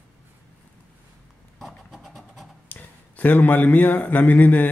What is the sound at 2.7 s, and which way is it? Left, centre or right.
Speech, left.